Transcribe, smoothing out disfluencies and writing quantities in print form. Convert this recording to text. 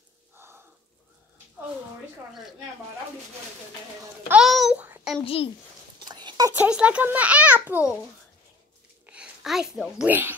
Oh Lord, it's gonna hurt. Never mind. I don't even want to cut my head out of OMG. It tastes like an apple. I feel rich.